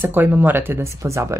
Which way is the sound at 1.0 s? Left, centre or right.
Right.